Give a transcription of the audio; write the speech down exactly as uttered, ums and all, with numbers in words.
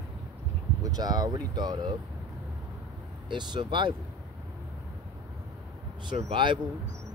which I already thought of, is survival. Survival.